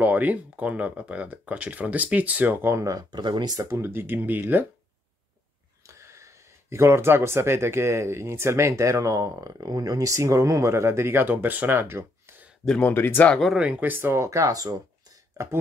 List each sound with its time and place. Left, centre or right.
0.0 s speech: right
2.8 s speech: right
3.6 s speech: right
5.9 s speech: right
11.2 s speech: right
12.8 s speech: left
13.7 s speech: right